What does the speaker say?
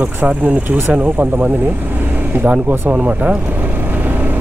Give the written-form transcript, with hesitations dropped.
ఒకసారి నేను చూశాను కొంతమందిని, దానికోసం అనమాట.